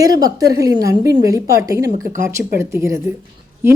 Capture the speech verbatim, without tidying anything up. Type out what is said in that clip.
பக்தர்களின் அன்பின் வெளிப்பாட்டை நமக்கு காட்சிப்படுத்துகிறது.